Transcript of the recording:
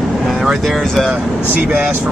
And right there is a sea bass from